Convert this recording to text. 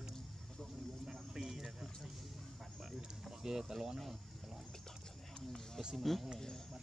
វាតលន់ហើយតលន់វាស៊ីមក។